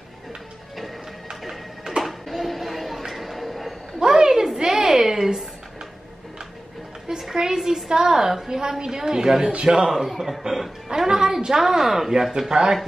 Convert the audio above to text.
What is this? This crazy stuff you have me doing. You got to jump. I don't know how to jump. You have to practice.